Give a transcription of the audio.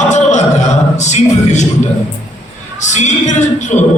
తర్వాత సీపురు తీసుకుంటాను. సీపురుతో.